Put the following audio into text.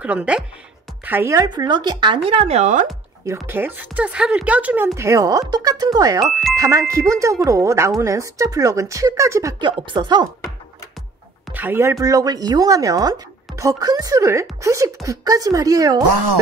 그런데 다이얼 블럭이 아니라면 이렇게 숫자 4를 껴주면 돼요. 똑같은 거예요. 다만 기본적으로 나오는 숫자 블럭은 7까지밖에 없어서 다이얼 블럭을 이용하면 더 큰 수를 99까지 말이에요.